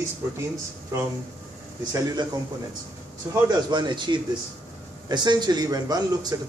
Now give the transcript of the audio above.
These proteins from the cellular components. So how does one achieve this? Essentially, when one looks at a